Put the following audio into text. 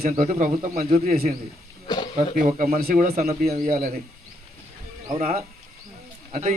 తోటి ప్రభుత్వం మంజూరు చేసింది, ప్రతి ఒక్క మనిషి కూడా సన్న బియ్యం ఇవ్వాలని. అవునా? అంటే.